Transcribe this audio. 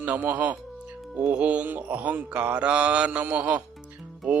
নমঃ। ওহং অহংকারা নমঃ।